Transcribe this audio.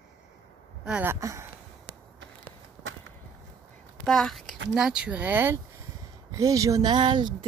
Voilà. Parc naturel régional.